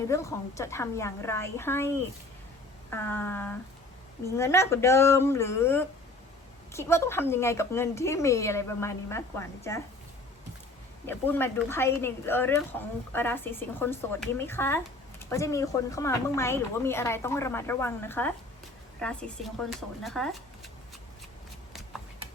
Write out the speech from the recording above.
เรื่องของจะทำอย่างไรให้ มีเงินมากกว่าเดิม หรือ คิดว่าต้องทำยังไงกับเงินที่มีอะไรประมาณนี้มากกว่านะจ๊ะ เดี๋ยวปุ้นมาดูไพ่ในเรื่องของราศีสิงห์คนโสดดีไหมคะว่าจะมีคนเข้ามาบ้างไหมหรือว่ามีอะไรต้องระมัดระวังนะคะ ราศีสิงห์คนโสดนะคะ